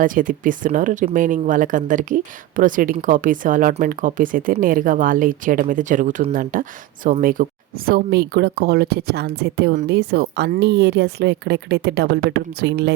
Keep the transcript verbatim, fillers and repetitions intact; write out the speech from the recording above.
చేతి ఇప్పిస్తున్నారు. రిమైనింగ్ వాళ్ళకందరికీ proceeding copies, allotment copies అయితే నేరుగా వాళ్ళే ఇచ్చేయడం అయితే జరుగుతుందంట. సో మీకు సో మీకు కూడా కాల్ వచ్చే ఛాన్స్ అయితే ఉంది. సో అన్ని ఏరియాస్లో ఎక్కడెక్కడైతే డబుల్ బెడ్రూమ్స్ ఇండ్లు.